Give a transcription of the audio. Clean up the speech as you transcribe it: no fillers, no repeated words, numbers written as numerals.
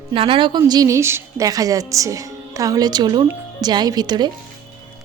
নানা রকম জিনিস দেখা যাচ্ছে। তাহলে চলুন যাই ভিতরে।